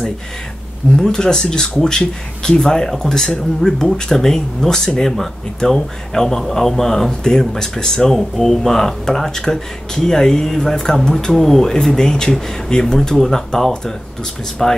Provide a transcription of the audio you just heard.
Muito já se discute que vai acontecer um reboot também no cinema. Então é um termo, uma expressão ou uma prática que aí vai ficar muito evidente e muito na pauta dos principais.